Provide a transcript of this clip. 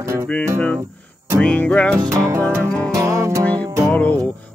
Bin. Green grasshopper in the laundry bottle.